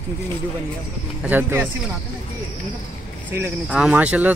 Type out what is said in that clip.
उनकी वीडियो बनी है। अच्छा, तो ऐसी बनाते हैं ना कि मतलब सही लगनी। हाँ माशाल्लाह।